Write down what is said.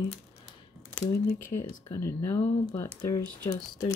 Doing the kit is gonna know, but there's